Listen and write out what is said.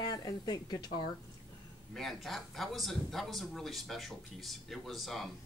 And think guitar? Man, that was a really special piece. It was.